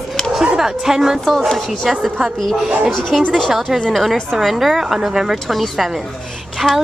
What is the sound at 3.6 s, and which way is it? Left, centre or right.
A woman's voice, centre.